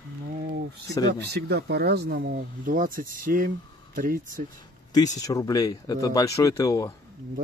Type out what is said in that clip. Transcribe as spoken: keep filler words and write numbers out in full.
Ну, всегда, всегда по-разному. двадцать семь, тридцать тысяч рублей. Да. Это большое ТО. Да.